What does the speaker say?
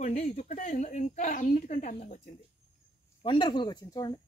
ఇది ఒకటే ఇంకా అన్నిటికంటే అందంగా వచ్చింది, వండర్ఫుల్గా వచ్చింది చూడండి.